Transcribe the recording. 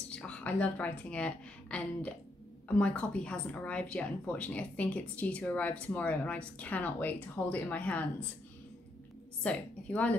I loved writing it, and my copy hasn't arrived yet, unfortunately. I think it's due to arrive tomorrow, and I just cannot wait to hold it in my hands. So if you are